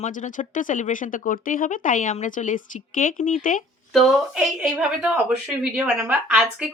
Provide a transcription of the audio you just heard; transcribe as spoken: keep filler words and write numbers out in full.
আমার জন্য ছোট্ট সেলিব্রেশন তো করতেই হবে, তাই আমরা চলে এসেছি কেক নিতে। তো এই এইভাবে তো অবশ্যই ভিডিও বানাবো আজকে।